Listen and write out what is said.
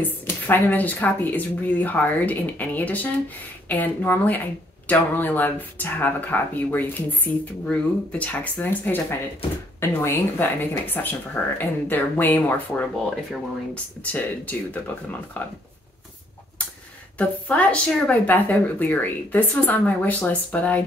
Find a vintage copy is really hard in any edition, and normally I don't really love to have a copy where you can see through the text of the next page. I find it annoying, but I make an exception for her, and they're way more affordable if you're willing to do the Book of the Month Club. The Flatshare by Beth O'Leary. This was on my wish list, but I